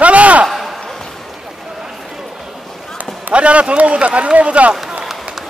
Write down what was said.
잡아! 다리 하나 더 넣어보자. 다리 넣어보자.